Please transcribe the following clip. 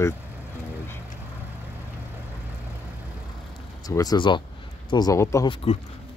Co bude se za odtahovku?